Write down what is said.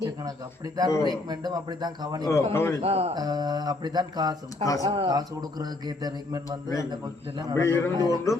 கணக்கு அப்படித்தான் ட்ரீட்மெண்ட்டும் அப்படித்தான் கவனிப்பு, அப்படித்தான் காசும் காசு கொடுக்கறதுக்கு ஏற்ற ட்ரீட்மெண்ட் வந்து அந்த ஹாஸ்பிட்டல்ல அப்படி இருந்து கொண்டு.